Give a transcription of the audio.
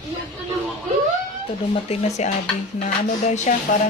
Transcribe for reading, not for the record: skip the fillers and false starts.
Ito, dumating na si Abby. Na ano daw siya, parang